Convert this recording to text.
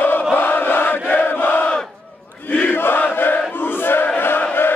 Μπάλα και ματ, χτυπάτε τους.